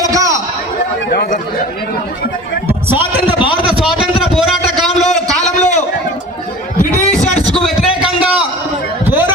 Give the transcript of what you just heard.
ఒక భారత స్వాతంత్ర పోరాట కాలంలో బ్రిటిషర్స్ కు వ్యతిరేకంగా.